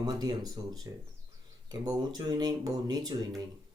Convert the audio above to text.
મધ્યમ સૂર છે કે બહુ ઊંચું નહીં, બહુ નીચું નહીં.